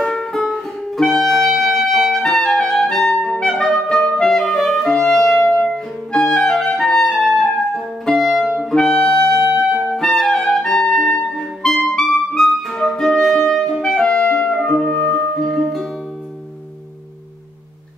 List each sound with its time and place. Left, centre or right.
0.0 s music: centre
1.6 s clarinet: centre
3.2 s music: centre
3.5 s clarinet: centre
6.8 s music: centre
9.9 s clarinet: centre
10.9 s music: centre
14.0 s music: left
15.3 s music: centre